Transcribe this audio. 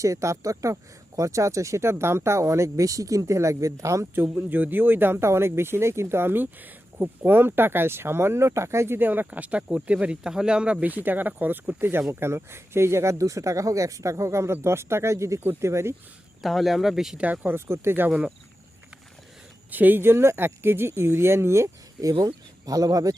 তার তো একটা খরচা আছে, সেটার দামটা অনেক বেশি কিনতে লাগবে। দাম যদিও ওই দামটা অনেক বেশি নেই, কিন্তু আমি খুব কম টাকায়, সামান্য টাকায় যদি আমরা কাজটা করতে পারি, তাহলে আমরা বেশি টাকাটা খরচ করতে যাব কেন? সেই জায়গায় 200 টাকা হোক, 100 টাকা হোক, আমরা 10 টাকায় যদি করতে পারি, তাহলে আমরা বেশি টাকা খরচ করতে যাব না। সেই জন্য 1 কেজি ইউরিয়া নিয়ে এবং ভালোভাবে।